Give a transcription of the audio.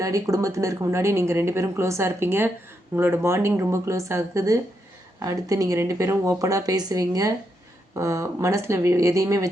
முன்னாடி, குடும்பத்தினருக்கு முன்னாடி நீங்கள் ரெண்டு பேரும் க்ளோஸாக இருப்பீங்க. உங்களோட பாண்டிங் ரொம்ப க்ளோஸ் ஆகுது. அடுத்து நீங்கள் ரெண்டு பேரும் ஓப்பனாக பேசுவீங்க. மனசில் எதையுமே.